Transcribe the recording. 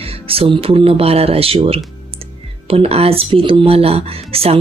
संपूर्ण 12 राशीवर. पण आज मी तुम्हाला सांग.